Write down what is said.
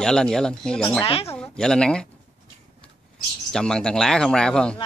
Dở lên, ngay gần mặt đó. Dở lên nắng á. Trồng bằng tầng lá không ra phải không?